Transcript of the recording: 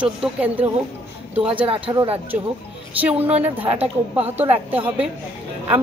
14 কেন্দ্রে হোক, 2018 রাজ্য হোক, সে উন্নয়নের ধারাটাকে অব্যাহত রাখতে হবে।